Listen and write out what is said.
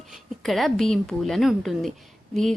ఇక్కడ భీంపూల్ అని ఉంటుంది.